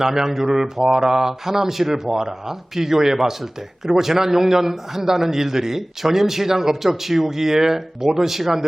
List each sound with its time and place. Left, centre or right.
0.0 s a man's voice: centre